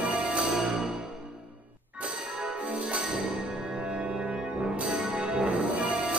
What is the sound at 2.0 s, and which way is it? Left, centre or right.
Music, right.